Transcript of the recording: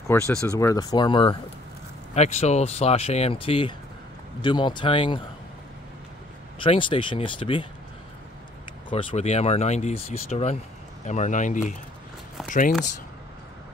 Of course, this is where the former XO/AMT Deux-Montagnes train station used to be. Of course, where the MR90s used to run, MR90 trains.